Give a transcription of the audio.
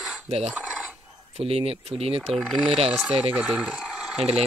ഇതാ പുലീനെ തൊടുന്നൊരവസ്ഥ വരെ ഗതിയുണ്ട്. കണ്ടില്ലേ?